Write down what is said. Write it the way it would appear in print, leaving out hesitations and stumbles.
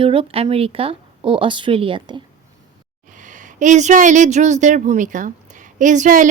Europe, America ও অস্ট্রেলিয়াতে। Israeli দ্রুজদের ভূমিকা। ইসরায়েলের।